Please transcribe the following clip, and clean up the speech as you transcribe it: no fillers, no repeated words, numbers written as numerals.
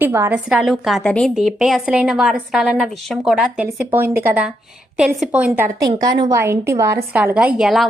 వారసురాలు కాదని, దీపే అసలైన వారసురాలన్న విషయం కూడా తెలిసిపోయింది కదా. తెలిసిపోయిన తర్వాత ఇంకా నువ్వు ఆ ఇంటి వారసురాలుగా ఎలా